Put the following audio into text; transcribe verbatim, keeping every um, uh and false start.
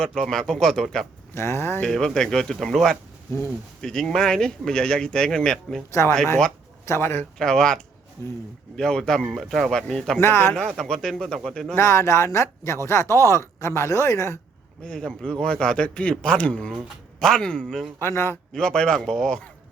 วจปลอมหมากผมก็ตรวจกับ ได้ เดี๋ยวผมแต่งตัวจุดตำรวจ อืม ที่ยิงไม้นี่ไม่ใช่อยากอีแตงข้างเน็ตนี่ สวัสดี ไอ้บอส สวัสดี เจ้าวัด อืม เดี๋ยวทำเจ้าวัดนี่ทำคอนเทนต์นะทำคอนเทนต์เพิ่มทำคอนเทนต์นะ หน้าด่านนัดอย่างเขาท่าต้อกันมาเลยนะ ไม่ใช่ทำพลือของไอ้กาแท็กซี่พันหนึ่งพันหนึ่ง อันนะ นี่ว่าไปบางบ่อ